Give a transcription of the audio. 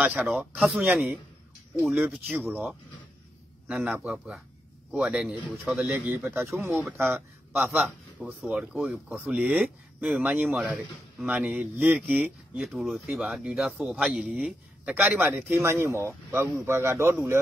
ဘၣ်ဆၣ်ဒီး ခါဆူညါန့ၣ် အိၣ်လၢပစုပူၤလီၤ. နးနးပှၤပှၤ ကိးဂၤဒဲးန့ၣ် ပကဆီတလဲက့ၤ ပတၢ်ဆိကမိၣ် ပတၢ်ပာ်သး ပကသိၣ်အီၤတကိးက့ၤပကီၢ်သူလ့ၤ, မ့မ့ၢ်မၤညံမီၢ်ဒၣ် မၤန့ၣ်လ့ၤတက့ၢ် ယတူၢ်လိာ်သ့ဘၣ် ဒုၣ်ဒါသိၣ်ဖးယံာ်လံ. တကးဒံးဘၣ်တထံမၤညံမီၢ် ပှၤဂုၤပှၤဂၤဒီဒူၣ်လၢ